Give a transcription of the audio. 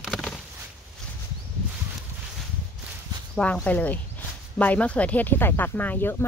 วางไปเลย ใบมะเขือเทศที่ต่ายตัดมาเยอะ